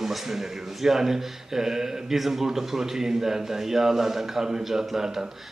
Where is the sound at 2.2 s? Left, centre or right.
Centre.